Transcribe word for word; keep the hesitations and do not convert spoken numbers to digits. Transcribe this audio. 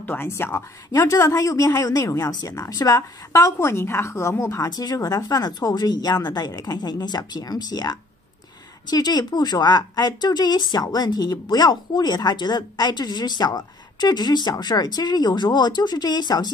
短小。你要知道，它右边还有内容要写呢，是吧？包括你看和木旁，其实和他犯的错误是一样的。大家来看一下，你看小平撇，其实这一部首啊，哎，就这些小问题，你不要忽略它，觉得哎，这只是小，这只是小事儿。其实有时候就是这些小细。